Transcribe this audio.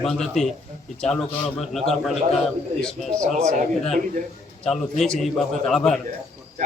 બંધ હતી એ ચાલુ કરો. બસ નગરપાલિકા સર છે, બધા ચાલુ થઈ છે, એ બાબતે આભાર.